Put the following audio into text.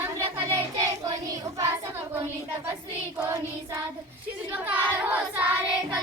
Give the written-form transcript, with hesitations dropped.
कलेचे कोणी उपासक, कोणी तपस्वी, कोणी साधू, शिल्पकार हो सारे.